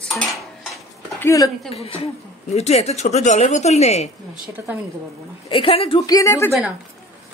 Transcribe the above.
কি হলো? একটু একটা ছোট জলের বোতল নে। সেটা তো আমি নিতে পারবো না। এখানে ঢুকিয়ে নে। না।